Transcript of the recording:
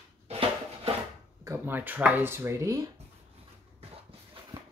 Got my trays ready.